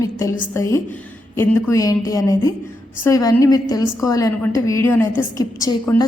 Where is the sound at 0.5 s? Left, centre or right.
Centre.